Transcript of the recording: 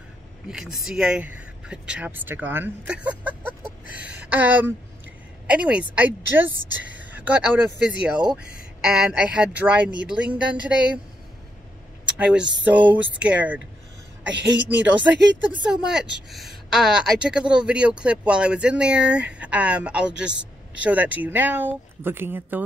You can see I put chapstick on. Anyways, I just got out of physio and I had dry needling done today. I was so scared. I hate needles. I hate them so much. I took a little video clip while I was in there. I'll just show that to you now. Looking at those.